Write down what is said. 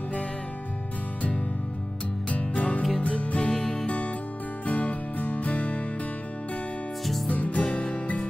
There, talking to me. It's just the wind.